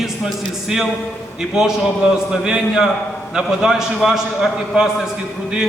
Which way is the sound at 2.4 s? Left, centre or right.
Centre.